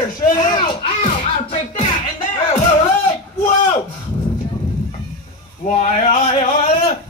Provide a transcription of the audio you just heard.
Ow, ow, I'll take that and that. Hey, whoa, hey, whoa! Why, I oughta.